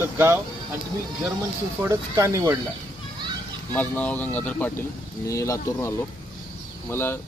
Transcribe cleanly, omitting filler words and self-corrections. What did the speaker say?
गाव आणि तुम्ही जर्मन शेफर्डच का निवडला? माझं नाव गंगाधर पाटील, मी लातूरून आलो. मला